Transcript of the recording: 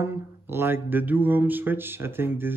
Like the DoHome switch, I think this